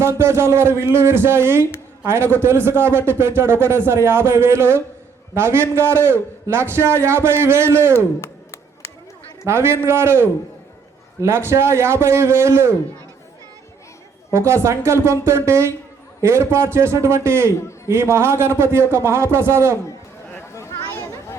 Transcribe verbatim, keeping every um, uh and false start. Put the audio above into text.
సంతోషాలు వారి విల్లు విరిశాయి. ఆయనకు తెలుసు కాబట్టి పెంచాడు ఒకటేసారి యాభై వేలు. నవీన్ గారు లక్ష యాభై వేలు. నవీన్ గారు లక్ష యాభై వేలు. ఒక సంకల్పంతో ఏర్పాటు చేసినటువంటి ఈ మహాగణపతి యొక్క మహాప్రసాదం.